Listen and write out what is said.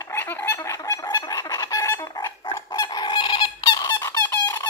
(no speech)